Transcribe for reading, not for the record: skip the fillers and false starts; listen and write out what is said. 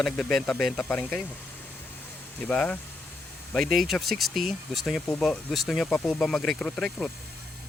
Nagbebenta-benta pa rin kayo? 'Di ba? By the age of 60, gusto niyo pa po ba mag-recruit-recruit?